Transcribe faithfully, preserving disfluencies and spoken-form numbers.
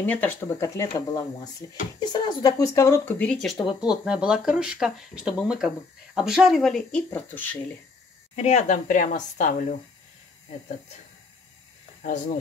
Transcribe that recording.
Чтобы котлета была в масле. И сразу такую сковородку берите, чтобы плотная была крышка, чтобы мы как бы обжаривали и протушили. Рядом прямо ставлю этот разносчик.